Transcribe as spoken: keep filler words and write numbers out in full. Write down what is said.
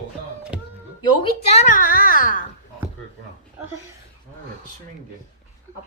여기 있잖아. 아, 그랬구나. 아, 치민 게.